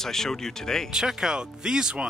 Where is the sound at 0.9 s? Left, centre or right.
Centre.